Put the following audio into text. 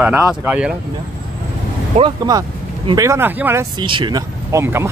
人啦，食下嘢啦，點樣？好啦，咁啊唔俾分啊，因為咧試傳啊，我唔敢。